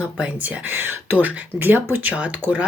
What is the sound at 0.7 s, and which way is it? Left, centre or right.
Speech, right.